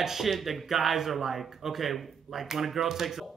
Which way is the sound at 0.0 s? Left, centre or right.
Centre.